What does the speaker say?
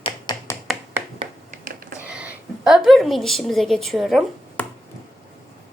Öbür minişimize geçiyorum.